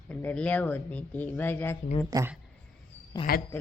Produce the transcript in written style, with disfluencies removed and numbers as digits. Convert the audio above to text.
અંદર લેવો જ નહીં, ટીવી બહાર રાખીને હતા હાથ.